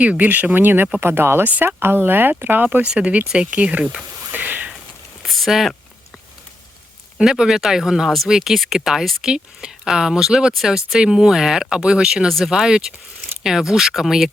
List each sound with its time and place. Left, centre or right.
0.0 s speech: centre
2.8 s speech: centre
4.3 s a sound: right
5.2 s speech: centre
7.2 s speech: centre